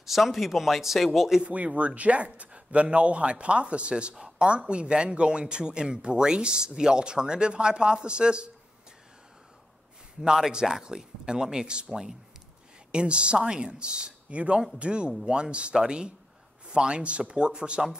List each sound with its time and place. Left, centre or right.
0.0 s speech: centre
1.5 s a man's voice: right
10.5 s speech: centre
12.9 s a man's voice: right